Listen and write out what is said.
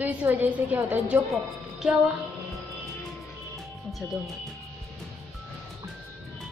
तो इस वजह से क्या होता है, जो क्या हुआ, अच्छा 2 मिनट।